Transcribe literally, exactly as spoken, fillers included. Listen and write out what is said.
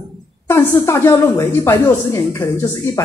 但是大家认为一百六十年可能就是一百。